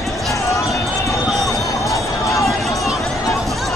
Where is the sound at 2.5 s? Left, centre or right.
Centre.